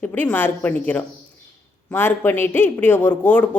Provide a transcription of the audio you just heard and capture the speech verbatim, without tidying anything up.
இப்படி மார்க் பண்ணிக்கிறோம். மார்க் பண்ணிவிட்டு இப்படி ஒரு கோடு.